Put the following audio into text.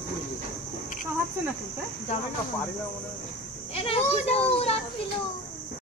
তা হচ্ছে না কিন্তু। যাবে না। পারি না মনে হয়।